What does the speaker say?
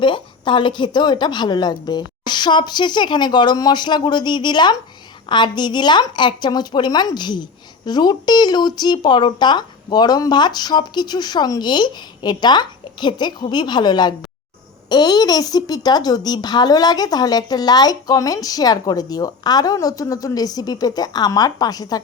তাহলে খেতেও এটা ভালো লাগবে। সব শেষে এখানে গরম মশলা গুঁড়ো দিয়ে দিলাম, আর দিয়ে দিলাম 1 চামচ পরিমাণ ঘি। রুটি, লুচি, পরোটা, গরম ভাত সব কিছুর সঙ্গেই এটা খেতে খুবই ভালো লাগবে। এই রেসিপিটা যদি ভালো লাগে তাহলে একটা like, comment, share করে দিও। আরও নতুন নতুন রেসিপি পেতে আমার পাশে থাকা।